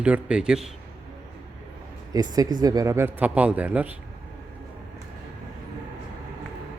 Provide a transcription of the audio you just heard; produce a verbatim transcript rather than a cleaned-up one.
Dört beygir. S sekiz ile beraber tapal derler.